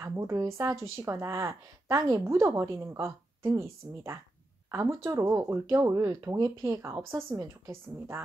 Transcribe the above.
나무를 쌓아주시거나 땅에 묻어버리는 것 등이 있습니다. 아무쪼록 올겨울 동해 피해가 없었으면 좋겠습니다.